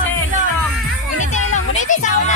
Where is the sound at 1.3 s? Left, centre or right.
Centre.